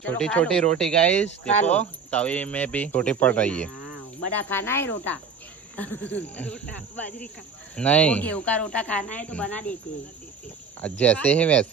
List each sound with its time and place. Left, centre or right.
0.0 s speech: centre
10.8 s speech: centre